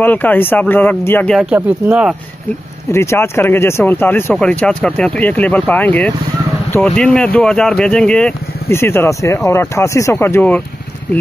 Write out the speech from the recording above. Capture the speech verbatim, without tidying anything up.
का हिसाब रख दिया गया है कि आप इतना रिचार्ज करेंगे, जैसे उनतालीस सौ का रिचार्ज करते हैं तो एक लेवल पर आएंगे तो दिन में दो हज़ार भेजेंगे इसी तरह से। और अट्ठासी सौ का जो।